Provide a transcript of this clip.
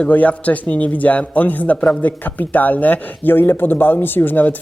Czego ja wcześniej nie widziałem. On jest naprawdę kapitalny i o ile podobały mi się już nawet